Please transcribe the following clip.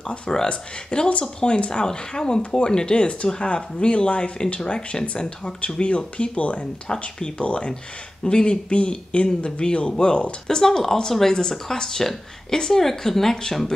Offer us. It also points out how important it is to have real life interactions and talk to real people and touch people and really be in the real world. This novel also raises a question. Is there a connection